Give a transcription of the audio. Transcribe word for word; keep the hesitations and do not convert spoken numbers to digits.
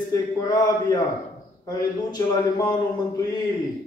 Este corabia care duce la limanul mântuirii.